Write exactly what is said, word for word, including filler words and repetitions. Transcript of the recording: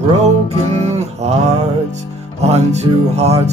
Broken hearts onto hearts.